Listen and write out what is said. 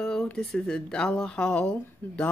This is a dollar haul.